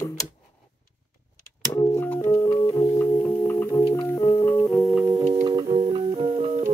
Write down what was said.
(no speech)